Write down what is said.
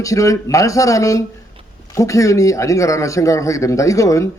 정치를 말살하는 국회의원이 아닌가라는 생각을 하게 됩니다. 이건.